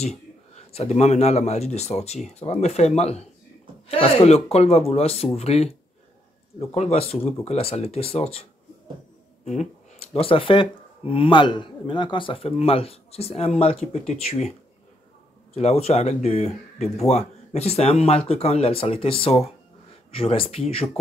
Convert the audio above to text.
Ça demande maintenant à la maladie de sortir. Ça va me faire mal. Parce que le col va vouloir s'ouvrir. Le col va s'ouvrir pour que la saleté sorte. Donc ça fait mal. Maintenant, quand ça fait mal, si c'est un mal qui peut te tuer, c'est là où tu arrêtes de boire. Mais si c'est un mal que quand la saleté sort, je respire, je